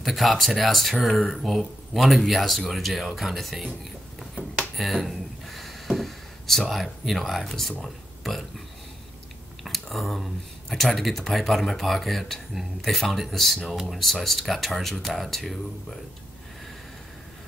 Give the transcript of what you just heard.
The cops had asked her, well, one of you has to go to jail kind of thing. And so I was the one. But I tried to get the pipe out of my pocket, and they found it in the snow, and so I got charged with that too. But